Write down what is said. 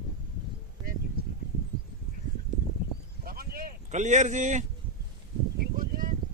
Clear ji.